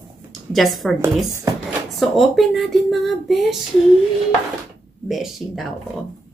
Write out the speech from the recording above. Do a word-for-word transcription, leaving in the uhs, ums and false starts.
Just for this. So, open natin mga beshi. Beshi daw, oh.